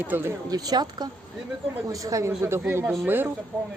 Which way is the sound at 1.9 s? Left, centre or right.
Right.